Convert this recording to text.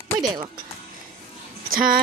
ไม่แดกหรอก ใช่